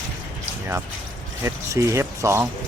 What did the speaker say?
นี่ครับ HCH2